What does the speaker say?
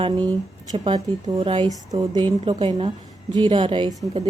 కానీ చపాతీతో, రైస్తో, దేంట్లోకైనా జీరా రైస్ ఇంకా.